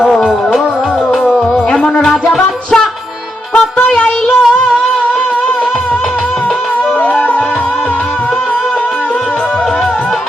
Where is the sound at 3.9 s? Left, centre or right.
Centre.